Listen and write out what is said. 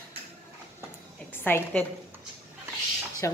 Excited. Siya.